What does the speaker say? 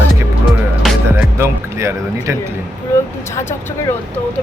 আজকে পুরো ওয়েদার একদম clear, neat and clean. পুরো ঝাঁ চকচকে রোদ। তো।